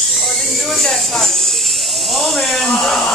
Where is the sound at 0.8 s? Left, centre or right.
Centre.